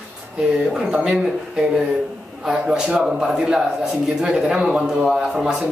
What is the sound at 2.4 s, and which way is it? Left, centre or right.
Speech, centre.